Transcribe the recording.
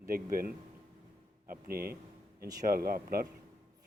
দেখবেন আপনি ইনশাআল্লাহ আপনার।